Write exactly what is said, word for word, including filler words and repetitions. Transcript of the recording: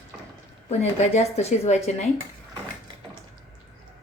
पनीर काय जास्त शिजवायचे नाही.